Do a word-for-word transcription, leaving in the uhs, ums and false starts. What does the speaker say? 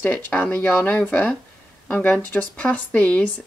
Stitch and the yarn over, I'm going to just pass these